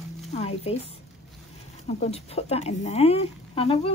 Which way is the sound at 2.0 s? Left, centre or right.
Centre.